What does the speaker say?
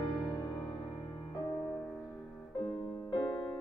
(no speech)